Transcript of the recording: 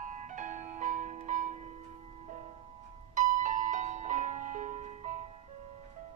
(no speech)